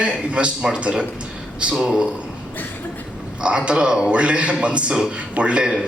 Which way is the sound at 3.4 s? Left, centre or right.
Right.